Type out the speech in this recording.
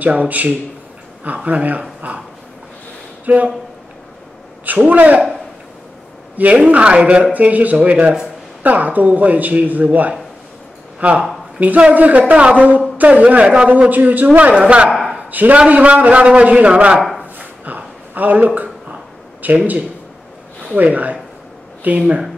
郊区，啊，看到没有啊？就除了沿海的这些所谓的大都会区之外，啊，你在这个在沿海大都会区之外怎么办？其他地方的大都会区怎么办？啊，outlook 啊，前景、未来，dimmer。